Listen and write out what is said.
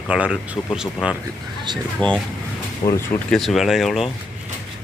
Colour super சூப்பராக இருக்குது. சரி போவோம். ஒரு சூட்கேஸ் விலை எவ்வளோ?